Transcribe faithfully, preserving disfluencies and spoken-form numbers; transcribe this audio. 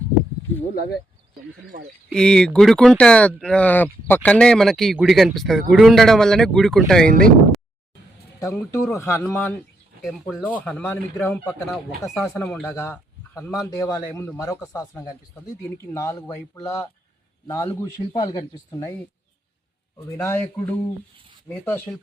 ఈ ఊళ్ళో అవే ముస్లిం వాడే. ఈ గుడికుంట ఆ, పక్కనే మనకి ఈ గుడి కనిపిస్తుంది. గుడి ఉండడం వల్లనే గుడికుంట అయింది. టంగుటూరు హనుమాన్ టెంపుల్లో హనుమాన్ విగ్రహం పక్కన ఒక శాసనం ఉండగా, హనుమాన్ దేవాలయం ముందు మరొక శాసనం కనిపిస్తుంది. దీనికి నాలుగు వైపులా నాలుగు శిల్పాలు కనిపిస్తున్నాయి. వినాయకుడు, మిగతా శిల్ప.